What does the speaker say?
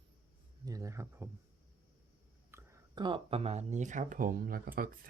นี่นะครับผม ก็ประมาณนี้ครับผมแล้วก็